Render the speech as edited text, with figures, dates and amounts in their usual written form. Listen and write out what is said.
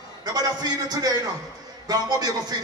Nobody feed it today, you know. Go and go feed.